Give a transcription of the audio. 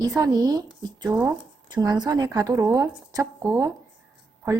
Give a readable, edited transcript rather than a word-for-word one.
이 선이 이쪽 중앙선에 가도록 접고.